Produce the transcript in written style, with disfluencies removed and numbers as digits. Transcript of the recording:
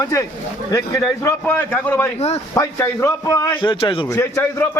म्हणजे 41 रुपये. काय करू भाई? 45 रुपये. 46 रुपये. 46 रुपये.